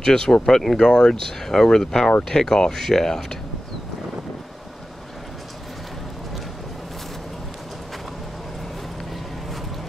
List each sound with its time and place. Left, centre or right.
0.0 s speech: centre